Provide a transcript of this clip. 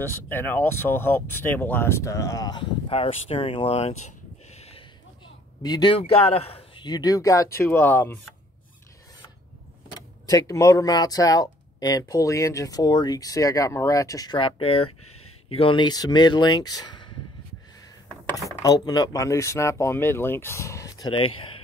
And it also helps stabilize the power steering lines. You do got to take the motor mounts out and pull the engine forward. You can see I got my ratchet strap there. You're gonna need some midlinks. I opened up my new Snap-on midlinks today.